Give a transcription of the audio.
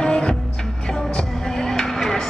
ควรจะเข้าใจ